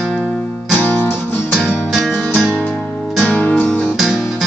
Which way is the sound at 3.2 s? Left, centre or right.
Centre.